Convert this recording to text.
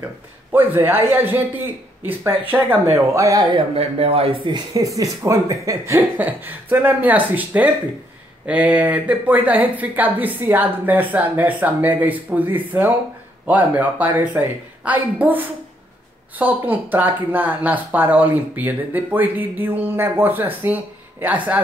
Pois é, aí a gente espera, chega Mel, aí Mel aí se escondendo. Você não é minha assistente? É, depois da gente ficar viciado nessa mega exposição, olha Mel, aparece aí. Aí, bufo, solta um traque nas Paralimpíadas. Depois de um negócio assim,